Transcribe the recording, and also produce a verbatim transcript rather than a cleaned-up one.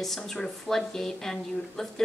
Some sort of floodgate, and you lift it.